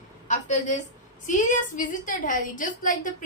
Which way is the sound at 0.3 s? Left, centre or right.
Left.